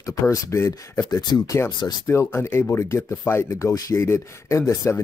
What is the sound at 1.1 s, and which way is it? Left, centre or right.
Speech, left.